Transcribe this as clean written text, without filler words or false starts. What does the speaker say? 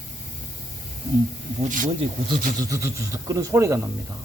뭔지 구두두두두두 그런 소리가 납니다.